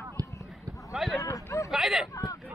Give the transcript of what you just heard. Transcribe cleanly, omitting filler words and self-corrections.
Хайде! Хайде!